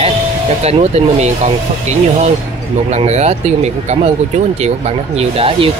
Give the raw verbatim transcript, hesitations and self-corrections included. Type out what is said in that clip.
Cho kênh của Tin Miền còn phát triển nhiều hơn. Một lần nữa Tiên Miền cũng cảm ơn cô chú anh chị và các bạn rất nhiều đã yêu.